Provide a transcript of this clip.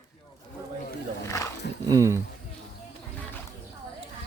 อืม